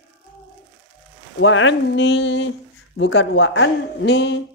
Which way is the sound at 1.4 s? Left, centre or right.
Left.